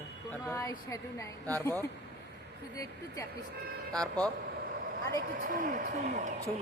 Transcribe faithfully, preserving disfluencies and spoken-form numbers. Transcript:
কোনো eye shadow নাই। তারপর? শুধু একটু চ্যাপস্টিক। তারপর? আর একটু ছুমু ছুমু।